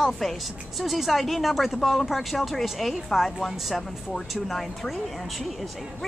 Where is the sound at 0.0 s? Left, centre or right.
Centre.